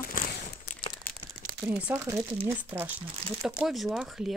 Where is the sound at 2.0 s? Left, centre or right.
Right.